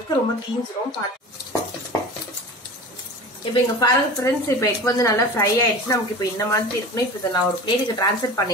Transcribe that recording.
ரொம்ப தீஞ்சிரும். இப்போ இங்க பாருங்க ஃப்ரெண்ட்ஸ், இப்போ எக் வந்து நல்லா ஃப்ரை ஆயிடுச்சு. நமக்கு இப்போ இந்த மாதிரி இருக்குமே. இப்போ இதை நான் ஒரு பிளேட்டுக்கு ட்ரான்ஸ்ஃபர் பண்ணி.